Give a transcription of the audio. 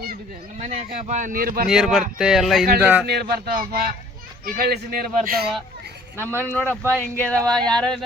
ನಮ್ಮ ಮನ್ಯಾಗಪ್ಪ ನೀರ್. ನೀರ್ ಬರುತ್ತೆ ಎಲ್ಲ ಇಂದ. ನೀರ್ ಬರ್ತಾವಪ್ಪ, ಈ ಕಡೆ ನೀರ್ ಬರ್ತಾವ. ನಮ್ಮ ಮನೆ ನೋಡಪ್ಪ, ಹಿಂಗೆ ಇದಾವ ಯಾರ.